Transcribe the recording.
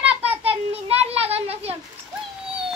Para terminar la donación.